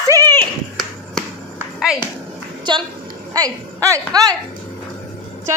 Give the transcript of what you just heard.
এই চল, এই এই এই।